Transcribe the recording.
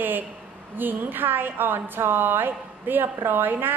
ก หญิงไทยอ่อนช้อย เรียบร้อยน่า